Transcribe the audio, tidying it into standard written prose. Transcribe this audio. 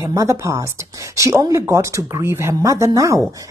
Her mother passed. She only got to grieve her mother now.